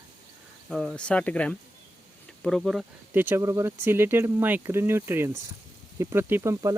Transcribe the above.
60 gram, बरोबर. त्याच्याबरोबर chelated मायक्रोन्युट्रियन्स हे प्रतिपंपाला.